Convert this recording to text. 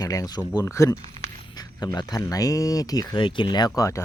ข็งแรงสมบูรณ์ขึ้น สำหรับท่านไหนที่เคยกินแล้วก็จะ